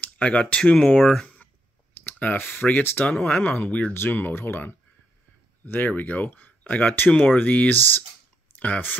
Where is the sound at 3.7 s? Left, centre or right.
Left.